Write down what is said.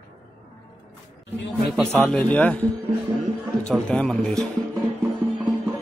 प्रसाद ले लिया है तो चलते हैं मंदिर।